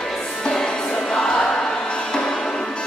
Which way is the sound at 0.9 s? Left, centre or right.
Left.